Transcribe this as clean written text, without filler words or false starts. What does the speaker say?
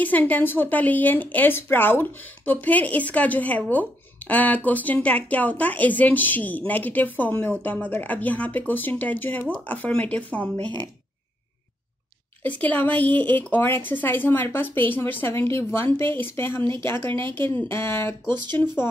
Sentence होता Lillian is proud, तो फिर इसका जो है वो क्वेश्चन टैग क्या होता, isn't she, negative form में होता, मगर अब यहाँ पे क्वेश्चन टैग जो है वो अफर्मेटिव फॉर्म में है। इसके अलावा ये एक और एक्सरसाइज हमारे पास पेज नंबर 71 पे, इस पे हमने क्या करना है कि क्वेश्चन फॉर्म।